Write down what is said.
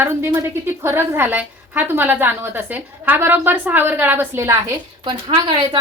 रुंदीमध्ये किती फरक झालाय हा तुम्हाला जाणवत असेल. हा बरोबर 6वर गळा बसलेला आहे, पण हा गळ्याचा.